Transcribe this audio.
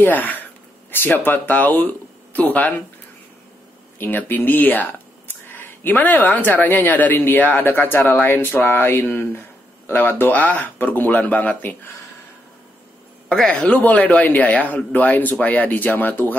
Siapa tahu Tuhan ingetin dia. Gimana ya Bang caranya nyadarin dia? Adakah cara lain selain lewat doa? Pergumulan banget nih. Oke, lu boleh doain dia ya. Doain supaya dijamah Tuhan.